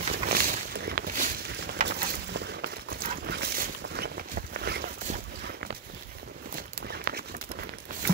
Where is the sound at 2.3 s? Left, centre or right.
Right.